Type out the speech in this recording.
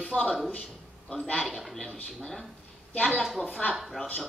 Φόρους, κοντάρια που λέμε σήμερα, και άλλα κοφά πρόσωπα.